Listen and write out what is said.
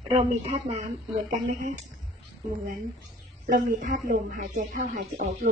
เรามีธาตุน้ำเหมือนกันไหมคะ เหมือน เรามีธาตุลมหายใจเข้าหายใจออกล